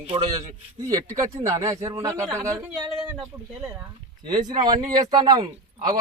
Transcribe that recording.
ఇంకోటో చేసి ఇది ఎట్టుకొచ్చింది అనే చెరువు నాకు అర్థం కాదు. చేసినవన్నీ చేస్తున్నాం.